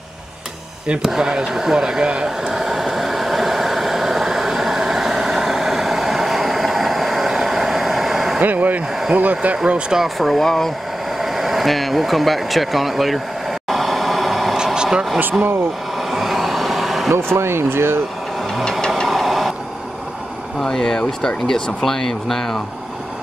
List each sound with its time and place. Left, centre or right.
1.0 s speech: centre
2.2 s vehicle: centre
8.4 s speech: right
9.7 s speech: centre
10.0 s speech: centre
11.1 s vehicle: centre
14.6 s a sound: centre
16.0 s vehicle: centre
17.1 s speech: right
18.6 s engine: centre
19.0 s vehicle: centre
20.6 s speech: centre